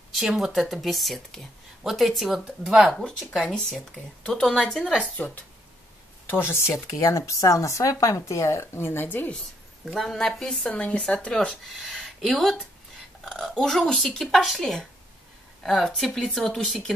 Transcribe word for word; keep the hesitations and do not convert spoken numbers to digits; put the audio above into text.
Чем вот это без сетки. Вот эти вот два огурчика, они сеткой. Тут он один растет, тоже сеткой. Я написала на свою память, я не надеюсь. Главное, написано, не сотрешь. И вот уже усики пошли. В теплице вот усики.